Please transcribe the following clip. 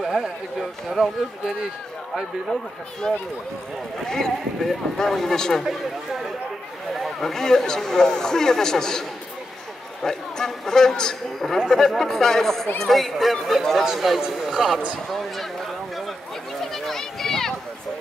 Hè, ik de round-up, dat is, hij ben ook nog geflirt. Hier weer een mooie wissel. Maar hier zien we goede wissels. Bij Team Rood, ronde top 5, twee derde wedstrijd gehad.